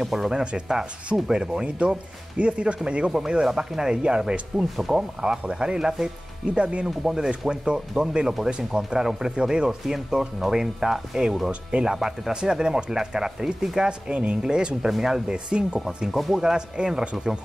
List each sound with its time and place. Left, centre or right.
0.0 s speech: centre
15.3 s speech: centre
16.2 s speech: centre; by 17.3 s right